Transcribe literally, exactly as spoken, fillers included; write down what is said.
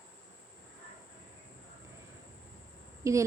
இது.